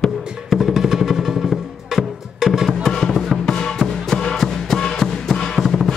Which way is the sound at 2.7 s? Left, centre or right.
Centre.